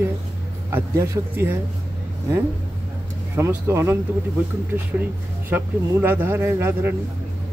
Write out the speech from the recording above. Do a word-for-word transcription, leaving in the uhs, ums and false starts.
है, आद्याशक्ति है, हैं? समस्त अनंत कोटि वैकुंठेश्वरी, सबके मूल आधार है राधा रानी।